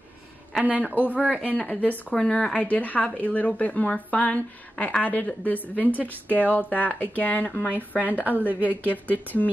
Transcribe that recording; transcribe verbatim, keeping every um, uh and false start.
And then over in this corner, I did have a little bit more fun. I added this vintage scale that, again, my friend Olivia gifted to me.